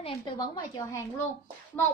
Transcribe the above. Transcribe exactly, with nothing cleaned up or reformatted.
Em tư vấn và chào hàng luôn. Một.